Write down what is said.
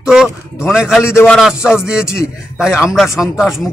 তো ধনেখালি দেওয়ার আশ্বাস দিয়েছি। তাই আমরা সন্ত্রাস।